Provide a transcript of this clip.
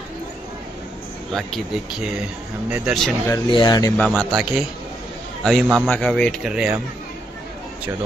बाकी देखिए हमने दर्शन कर लिया हडिम्बा माता के, अभी मामा का वेट कर रहे हैं हम। चलो।